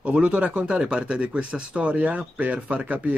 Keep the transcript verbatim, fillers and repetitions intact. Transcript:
Ho voluto raccontare parte di questa storia per far capire.